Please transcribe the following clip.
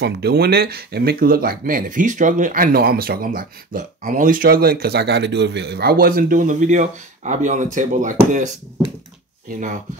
From doing it and make it look like, man, if he's struggling, I know I'm a struggle. I'm like, look, I'm only struggling because I got to do a video. If I wasn't doing the video, I'd be on the table like this, you know.